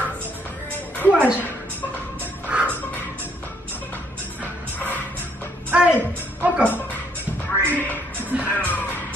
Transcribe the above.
Courage. Allez, encore.